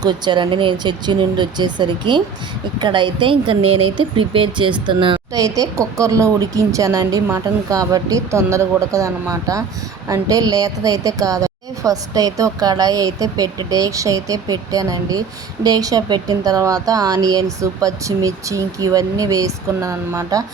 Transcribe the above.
వచ్చారండి. నేను చర్చి నుండి వచ్చేసరికి ఇక్కడైతే ఇంకా నేనైతే ప్రిపేర్ చేస్తున్నాను. అయితే కుక్కర్లో ఉడికించానండి. మటన్ కాబట్టి తొందరగా ఉడకదనమాట, అంటే లేతదైతే కాదు. ఫస్ట్ అయితే ఒక కడాయి అయితే పెట్టి డేక్ష అయితే పెట్టానండి. డేక్ష పెట్టిన తర్వాత ఆనియన్స్, పచ్చిమిర్చి ఇంక ఇవన్నీ వేసుకున్నాను అనమాట.